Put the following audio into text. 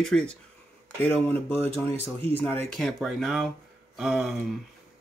Patriots. They don't want to budge on it, so he's not at camp right now.